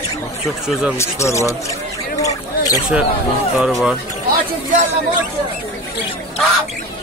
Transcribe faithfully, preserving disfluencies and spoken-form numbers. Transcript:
Bax, çox gözəl quşlar var. Qəşəng montları var.